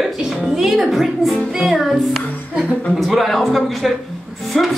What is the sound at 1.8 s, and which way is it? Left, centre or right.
Speech, centre.